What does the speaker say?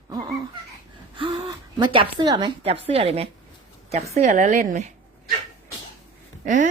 อ๋ออ๋อมาจับเสื้อไหมจับเสื้อเลยไหม จับเสื้อแล้วเล่นไหม เอ